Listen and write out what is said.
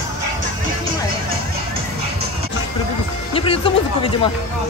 Мне придется музыку, видимо.